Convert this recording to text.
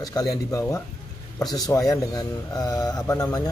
Sekalian dibawa persesuaian dengan